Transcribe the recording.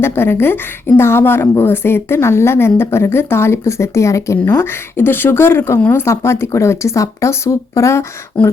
பிறகு இந்த ஆவாரம்பூவை சேர்த்து நல்லா வெந்த பிறகு தாளிப்பு சேர்த்து இறக்கிடணும். இது சுகர் இருக்கவங்களும் சப்பாத்தி கூட வச்சு சாப்பிட்டா சூப்பராக உங்களுக்கு.